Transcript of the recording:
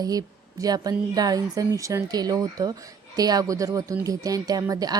हे जे आपण डाळींचं मिश्रण केलं होतं ते अगोदर ओतून घेते आणि त्यामध्ये.